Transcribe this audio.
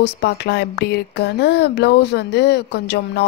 Blouse பார்க்கலாம் எப்படி இருக்குன்னு. ப்ளவுஸ் வந்து கொஞ்சம்.